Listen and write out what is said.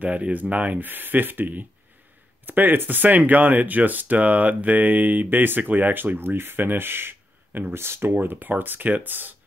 That is $950. It's the same gun. It just, they basically actually refinish and restore the parts kits.